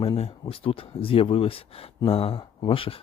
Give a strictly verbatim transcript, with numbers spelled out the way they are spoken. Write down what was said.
Мене ось тут з'явилось на ваших.